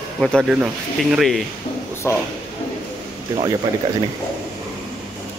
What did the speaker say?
Lepas tu ada no, stingray besar. Tengok lagi apa ada kat sini.